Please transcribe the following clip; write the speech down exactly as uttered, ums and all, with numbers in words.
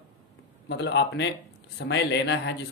मतलब आपने समय लेना है जिस।